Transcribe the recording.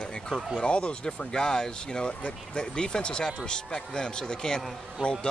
And Kirkwood, all those different guys, you know, the defenses have to respect them so they can't roll.